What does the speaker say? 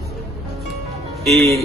E.